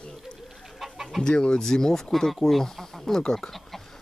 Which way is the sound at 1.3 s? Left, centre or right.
Left.